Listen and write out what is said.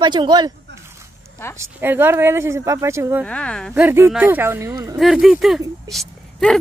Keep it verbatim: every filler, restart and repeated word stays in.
Ha hecho un gol. ¿Ah? El gordo viendo si su papá ha hecho un gol. Ah, gordito. No ha echado ni uno. Gordito.